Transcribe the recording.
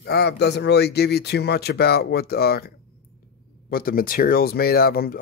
Doesn't really give you too much about what the material's made of.